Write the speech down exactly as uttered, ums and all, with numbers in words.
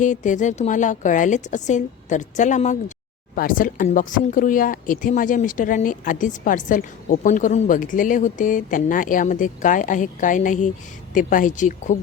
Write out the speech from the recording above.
ते जर तुम्हाला कळालेच असेल तर चला मग पार्सल अनबॉक्सिंग करूया. येथे माझ्या मिस्टरांनी आधीच पार्सल ओपन करून बघितलेले होते. त्यांना यामध्ये काय आहे काय नाही ते पाहायची खूप.